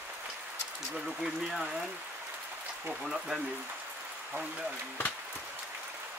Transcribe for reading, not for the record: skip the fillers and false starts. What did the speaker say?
Mipela lukim mi ya, and coconut bai mi kaun be agi.